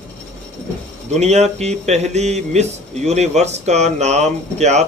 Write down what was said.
दुनिया की पहली मिस यूनिवर्स का नाम क्या?